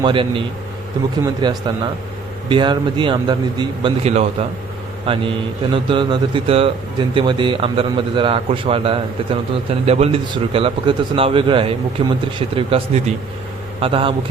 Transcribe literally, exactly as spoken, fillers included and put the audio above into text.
कुमार यांनी ते मुख्यमंत्री असताना बिहारमध्ये आमदार निधी बंद केला होता आणि त्यानंतर नंतर तिथं जनतेमध्ये, आमदारांमध्ये जरा आक्रोश वाढला आणि त्याच्यानंतर त्यांनी डबल निधी सुरू केला. फक्त त्याचं नाव वेगळं आहे, मुख्यमंत्री क्षेत्र विकास निधी. आता हा मुख्य.